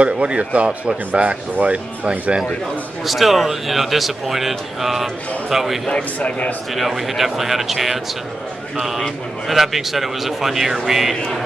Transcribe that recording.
What are your thoughts looking back at the way things ended? Still, disappointed. Thought we had definitely had a chance. And that being said, it was a fun year. We